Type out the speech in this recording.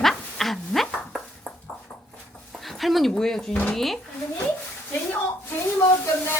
엄마, 엄마. 할머니 뭐예요, 주인이? 할머니? 제니, 제니 먹을 게 없네.